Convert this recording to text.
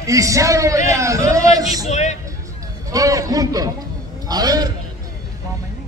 Y si hago las dos, todos juntos. A ver.